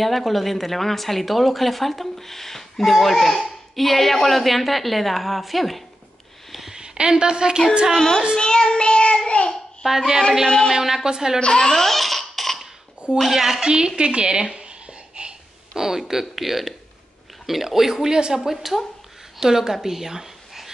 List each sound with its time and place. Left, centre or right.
0.0 s speech: centre
6.7 s a woman's voice: right
7.9 s a child's voice: centre
8.4 s child singing: left
9.8 s speech: centre
11.1 s a woman's voice: right
11.5 s speech: centre
12.0 s laughter: centre
13.3 s speech: centre
13.6 s a woman's voice: right
15.2 s a sound: right
15.7 s a woman's voice: centre
18.5 s speech: centre
19.4 s a woman's voice: centre